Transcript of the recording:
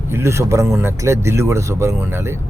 ఇల్లు శుభ్రంగా ఉన్నట్లే దిల్లు కూడా శుభ్రంగా ఉండాలి.